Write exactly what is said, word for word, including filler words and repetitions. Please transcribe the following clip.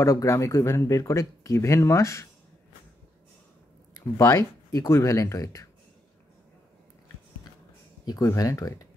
Of gram equivalent বের করে given mass by equivalent weight equivalent weight.